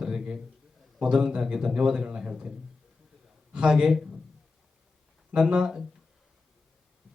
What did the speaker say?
ಮಿತ್ರರಿಗೆ ಮೊದಲನೇದಾಗಿ ಧನ್ಯವಾದಗಳನ್ನ ಹೇಳ್ತೀನಿ. ಹಾಗೆ ನನ್ನ.